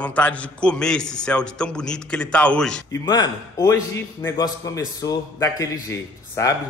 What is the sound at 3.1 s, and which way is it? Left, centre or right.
A man's voice, centre.